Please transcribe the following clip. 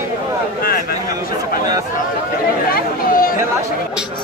Relaxa.